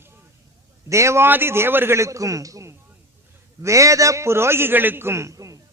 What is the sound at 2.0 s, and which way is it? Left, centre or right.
A man's voice, right.